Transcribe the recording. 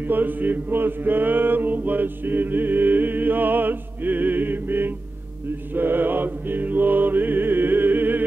Τας προσκέρου βασιλείας τιμήν, της εαυτής δωρείας.